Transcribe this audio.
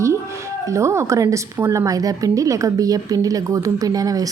లో ఒక 2 స్పూన్ల మైదా పిండి లేక బియ్యం పిండి లేక గోధుమ పిండి అయినా.